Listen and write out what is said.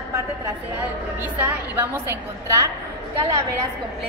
Parte trasera de tu Ibiza y vamos a encontrar calaveras completas.